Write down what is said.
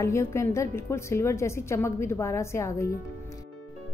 जालियों के अंदर बिल्कुल सिल्वर जैसी चमक भी दोबारा से आ गई है।